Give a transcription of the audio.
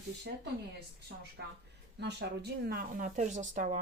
Się. To nie jest książka nasza rodzinna, ona też została.